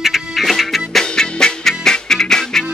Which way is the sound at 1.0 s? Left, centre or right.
Centre.